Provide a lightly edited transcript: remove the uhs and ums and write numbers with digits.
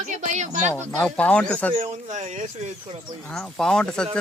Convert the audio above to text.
అమ్మో, నాకు పాము అంటే పాము అంటే సత్య.